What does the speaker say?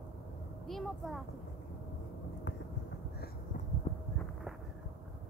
ديما parati.